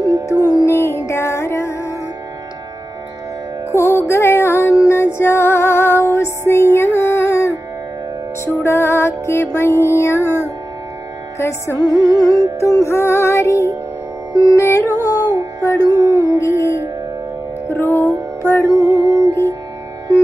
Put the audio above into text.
तूने डारा। खो गया न जाओ सैया छुड़ा के बैया, कसम तुम्हारी मैं रो पड़ूंगी, रो पड़ूंगी।